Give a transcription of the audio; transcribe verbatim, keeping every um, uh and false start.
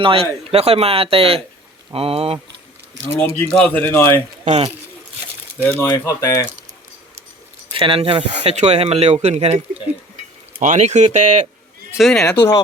หน่อย แล้วค่อยมาแต่ อ๋อ ทางลมยิงเข้าเสร็จหน่อย อ่า เสร็จหน่อยเข้าแต่ แค่นั้นใช่ไหมแค่ช่วยให้มันเร็วขึ้นแค่นั้น ใช่ อ๋อ อันนี้คือแต่ซื้อที่ไหนนะตู้ทอง